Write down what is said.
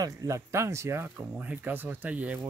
lactancia, como es el caso de esta yegua.